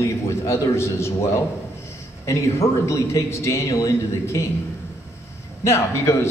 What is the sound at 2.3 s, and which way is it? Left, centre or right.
A man's voice, left.